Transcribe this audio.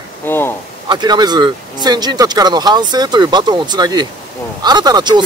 諦めず、先人たちからの反省というバトンをつなぎ、新たな挑